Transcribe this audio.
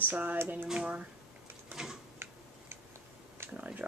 Side anymore. Can only draw.